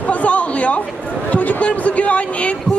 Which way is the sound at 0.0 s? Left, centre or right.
Left.